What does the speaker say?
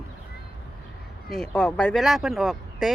นี่ออก บัดเวลาเพิ่นออกเต็